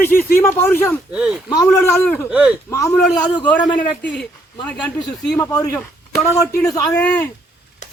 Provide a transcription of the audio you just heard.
సీమ పౌరుషం మామూలు కాదు, మామూలు కాదు, ఘోరమైన వ్యక్తి మనకు కనిపిస్తుంది. సీమ పౌరుషం తొడగొట్టిండు స్వామి.